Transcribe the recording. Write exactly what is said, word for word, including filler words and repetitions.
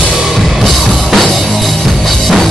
(no speech)